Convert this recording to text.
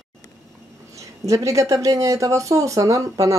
Для приготовления этого соуса нам понадобится